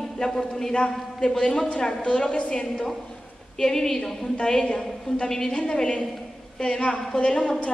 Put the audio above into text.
La oportunidad de poder mostrar todo lo que siento y he vivido junto a ella, junto a mi Virgen de Belén, y además poderlo mostrar.